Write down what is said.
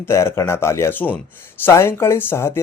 तयार करण्यात आली असून सायंकाळी 6 ते